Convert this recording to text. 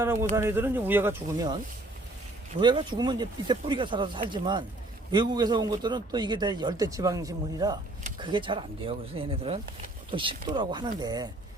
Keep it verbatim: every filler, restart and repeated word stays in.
고사리들은 이제 우에가 죽으면, 우에가 죽으면 이제 밑에 뿌리가 살아서 살지만 외국에서 온 것들은 또 이게 다 열대 지방식물이라 그게 잘 안 돼요. 그래서 얘네들은 보통 십 도라고 하는데.